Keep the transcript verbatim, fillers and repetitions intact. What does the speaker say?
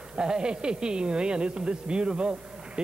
Amen. Isn't this beautiful?